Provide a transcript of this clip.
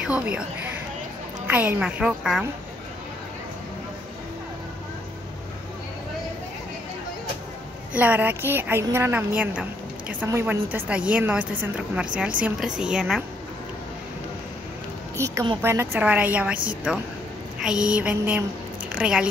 Obvio. Ahí hay más ropa. La verdad que hay un gran ambiente, que está muy bonito, está lleno este centro comercial, siempre se llena. Y como pueden observar ahí abajito, ahí venden regalitos.